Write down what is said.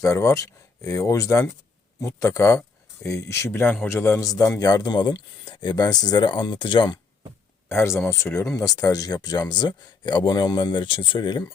Var. O yüzden mutlaka işi bilen hocalarınızdan yardım alın. Ben sizlere anlatacağım. Her zaman söylüyorum nasıl tercih yapacağımızı. Abone olmayanlar için söyleyelim.